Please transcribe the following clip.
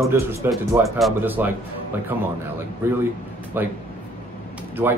No disrespect to Dwight Powell, but it's like, come on now, like really, like Dwight.